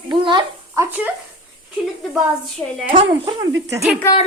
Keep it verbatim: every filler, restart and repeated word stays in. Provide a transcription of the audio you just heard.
Bunlar açık, kilitli bazı şeyler. Tamam kurban, bitti. Tekrar.